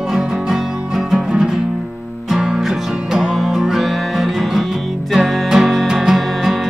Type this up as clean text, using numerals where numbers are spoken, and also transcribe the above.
'Cause you're already dead.